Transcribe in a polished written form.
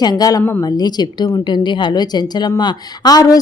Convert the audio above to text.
చెంగాలమ్మ మళ్ళీ చెప్తూ ఉంటుంది, హలో చెంచలమ్మ, ఆ రోజు